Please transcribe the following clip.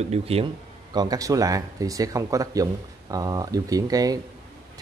Điều khiển, còn các số lạ thì sẽ không có tác dụng điều khiển cái.